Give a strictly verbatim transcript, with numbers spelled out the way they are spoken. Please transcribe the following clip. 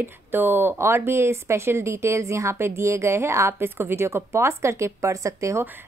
तो और भी स्पेशल डिटेल्स यहाँ पे दिए गए हैं, आप इसको वीडियो को पॉज करके पढ़ सकते हो।